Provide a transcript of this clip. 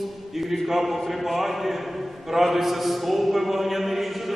І гріха покриває, радуйся, стовпе вогняний, що